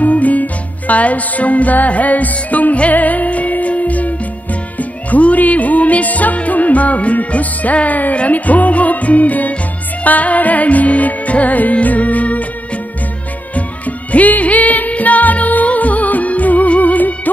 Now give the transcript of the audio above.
알쏭달쏭해. 그리움이 썩던 마음 그 사람이 보고픈 게 사랑일까요? 빛나는.